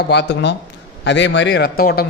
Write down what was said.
பார்த்துக்கணும். அதே மாதிரி ரத்த ஓட்டம்.